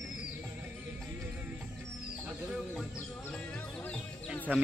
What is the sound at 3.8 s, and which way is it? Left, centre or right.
Music, centre.